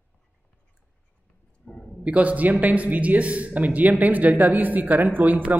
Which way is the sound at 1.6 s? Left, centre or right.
Left.